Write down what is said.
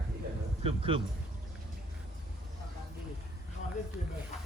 ครึมครึม นอนเล่นเกมเลย